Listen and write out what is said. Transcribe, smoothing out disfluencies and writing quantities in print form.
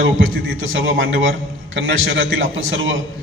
उपस्थित इथं सर्व मान्यवर, कन्नड शहरातील आपण सर्व.